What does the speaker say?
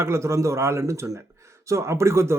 துறந்த ஒரு ஆளுன்னு சொன்னார். ஸோ அப்படி கொத்த.